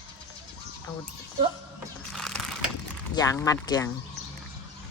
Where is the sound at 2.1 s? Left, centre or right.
Centre.